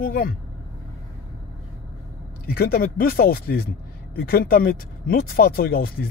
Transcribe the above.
Programm. Ihr könnt damit Busse auslesen. Ihr könnt damit Nutzfahrzeuge auslesen.